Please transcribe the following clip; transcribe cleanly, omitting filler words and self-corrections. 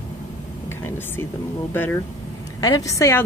You can kind of see them a little better. I'd have to say out of